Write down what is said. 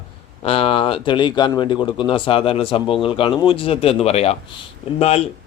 തെളിയിക്കാൻ വേണ്ടി കൊടുക്കുന്ന അസാധാരണ സംഭവങ്ങൾക്കാണ് മുഅ്ജിസത്ത് എന്ന് പറയാം. എന്നാൽ